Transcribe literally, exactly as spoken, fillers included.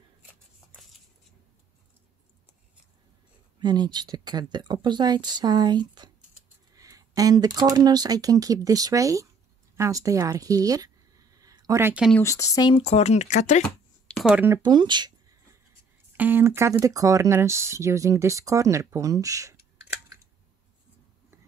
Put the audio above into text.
Manage to cut the opposite side. And the corners I can keep this way as they are here, or I can use the same corner cutter, corner punch, and cut the corners using this corner punch.